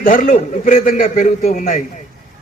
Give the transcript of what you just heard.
ధరలు విపరీతంగా పెరుగుతూ ఉన్నాయి.